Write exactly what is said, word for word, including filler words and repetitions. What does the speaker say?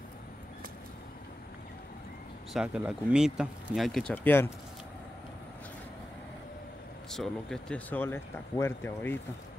Saca la cumita y hay que chapear. Solo que este sol está fuerte ahorita.